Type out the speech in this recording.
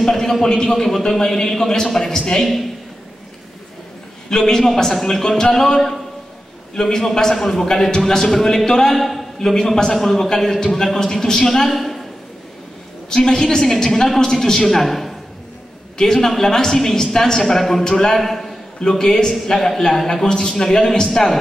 Partido político que votó en mayoría en el Congreso para que esté ahí. Lo mismo pasa con el Contralor, lo mismo pasa con los vocales del Tribunal Supremo Electoral, lo mismo pasa con los vocales del Tribunal Constitucional. Entonces, imagínense en el Tribunal Constitucional, que es la máxima instancia para controlar lo que es la constitucionalidad de un Estado.